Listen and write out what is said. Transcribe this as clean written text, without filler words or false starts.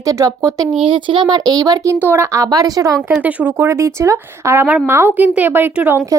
Drop করতে নিয়ে এসেছিলাম। আর এইবার কিন্তু ওরা আবার এসে রং খেলতে শুরু করে দিয়েছিল, আর আমার মাও কিন্তু এবার একটু রং খেলতে।